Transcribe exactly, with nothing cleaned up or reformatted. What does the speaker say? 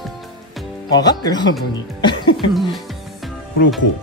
分かってる本当に。これをこう。